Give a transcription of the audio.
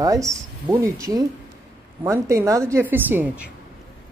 Bonitinho, mas não tem nada de eficiente.